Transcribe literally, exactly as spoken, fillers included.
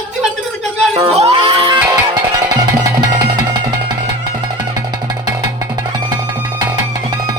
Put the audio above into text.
Tiba-tiba nagagalit.